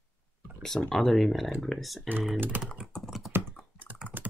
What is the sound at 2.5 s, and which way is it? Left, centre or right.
Speech, right.